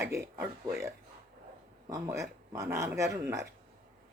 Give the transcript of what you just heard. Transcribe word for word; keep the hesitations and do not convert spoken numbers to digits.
ఆవిడ పోయారు మా అమ్మగారు. మా నాన్నగారు ఉన్నారు.